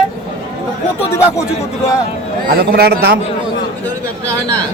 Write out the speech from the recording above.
কত দিবা কচু কত? আচ্ছা, তোমরা একটা দাম।